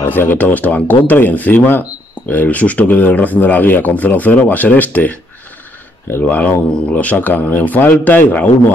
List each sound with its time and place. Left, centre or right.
0.0 s speech: left
6.2 s speech: centre